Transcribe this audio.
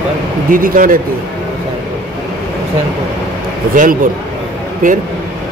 दीदी कहाँ रहती है? हुसैनपुर। हुसैनपुर। फिर?